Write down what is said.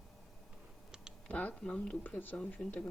Tak, mam tu przed sobą świętego.